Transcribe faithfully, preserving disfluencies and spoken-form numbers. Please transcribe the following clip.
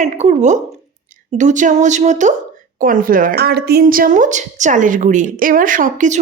Add করব দু চামচ মতো কর্নফ্লাওয়ার আর তিন চামচ চালের গুঁড়ি। এবার সব কিছু।